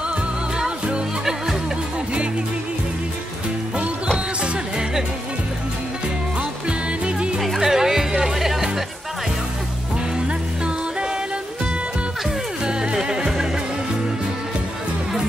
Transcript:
Aujourd'hui, au grand soleil, en plein midi, on attendait le même feu vert.